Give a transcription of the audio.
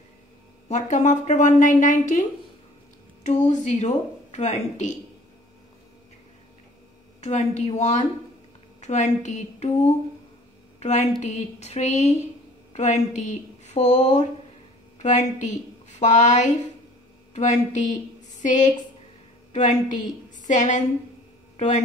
What come after 1 9 19? 2 0 20, 21, 22, 23, 24, 25, 26, 27, 28.